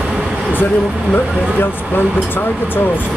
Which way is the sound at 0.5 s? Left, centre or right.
Left.